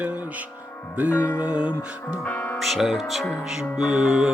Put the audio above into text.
Byłem, no przecież byłem.